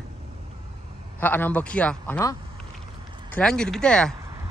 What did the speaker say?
Ha anam bakıyor. Ana. Tren geliyor bir de.